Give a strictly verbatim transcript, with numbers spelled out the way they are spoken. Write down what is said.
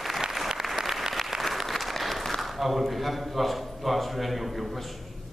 I will be happy to ask, to answer any of your questions.